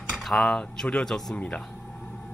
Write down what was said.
다 졸여졌습니다.